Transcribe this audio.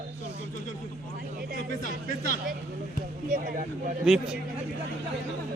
দীপ।